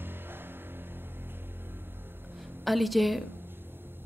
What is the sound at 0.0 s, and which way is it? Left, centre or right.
Music, right.